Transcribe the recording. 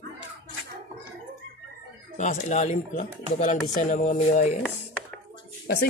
Sa ilalim pala. Iba palang design ng mga Mio IS. Kasi